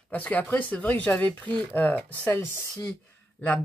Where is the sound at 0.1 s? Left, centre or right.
Left.